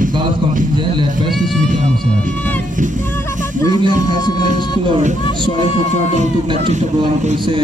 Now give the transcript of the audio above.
Girls contingent led by Susmita Musar. Greenland higher secondary স্কুলৰ ছোৱালী শাখাৰ দলটোক নেতৃত্ব প্ৰদান কৰিছে।